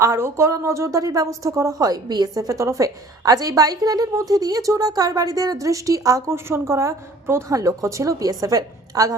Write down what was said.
আরও কড়া নজরদারির ব্যবস্থা করা হয় বিএসএফ এর তরফে। আজ এই বাইক র্যালির মধ্যে দিয়ে চোরা কারবারিদের দৃষ্টি আকর্ষণ করা প্রধান লক্ষ্য ছিল বিএসএফ এর। আগামী।